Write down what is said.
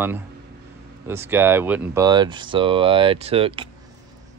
This guy wouldn't budge, so I took